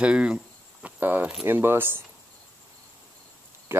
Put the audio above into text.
2 M-bus. Got